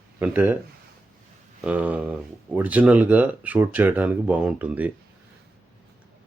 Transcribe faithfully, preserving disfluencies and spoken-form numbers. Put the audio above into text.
అంటే ఒరిజినల్గా షూట్ చేయడానికి బాగుంటుంది.